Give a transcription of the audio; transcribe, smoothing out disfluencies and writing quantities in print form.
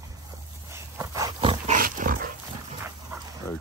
(no speech)